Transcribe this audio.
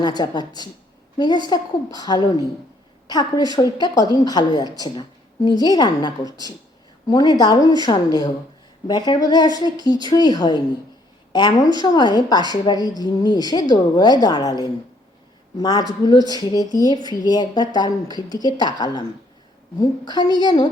চাপাচ্ছি। মেজাজটা খুব ভালো নেই। ঠাকুরের শরীরটা কদিন ভালো যাচ্ছে না, নিজেই রান্না করছি। মনে দারুণ সন্দেহ, ব্যাটার বোধহয় আসলে কিছুই হয়নি। এমন সময়ে পাশের বাড়ির গিন্নি এসে দোরগোড়ায় দাঁড়ালেন। মাছগুলো ছেড়ে দিয়ে ফিরে একবার তার মুখের দিকে তাকালাম। মুখখানি যেন